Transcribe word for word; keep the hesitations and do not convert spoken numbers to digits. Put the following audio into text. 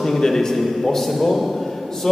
That is impossible. So.